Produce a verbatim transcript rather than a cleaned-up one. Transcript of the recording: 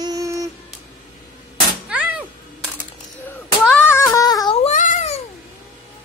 Ah! Wow! Wow!